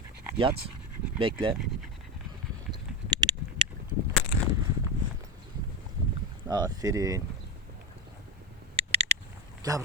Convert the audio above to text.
Yat. Bekle. Aferin. Gel.